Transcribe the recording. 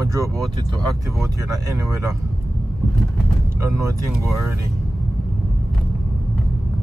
No joke about it, to active out here not any weather. Don't know thing go already.